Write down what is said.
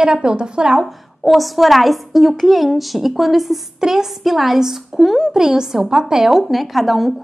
Terapeuta floral, os florais e o cliente. E quando esses três pilares cumprem o seu papel, né, cada um